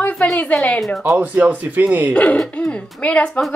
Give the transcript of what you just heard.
Muy feliz de leerlo. Aussie, Aussie Fini. Mira, Esponja.